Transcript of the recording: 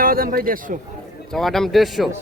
দাম ভাই 150। চাওয়া দাম 150।